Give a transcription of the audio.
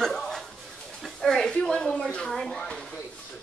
Alright, if you win one more time.